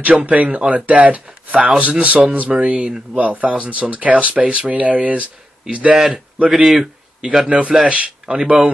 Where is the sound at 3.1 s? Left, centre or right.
Right.